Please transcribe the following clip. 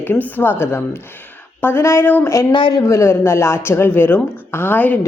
സ്വാഗതം. 10,000-ഉം 8,000 രൂപ വില വരുന്ന ലാച്ചകൾ വെറും 1000.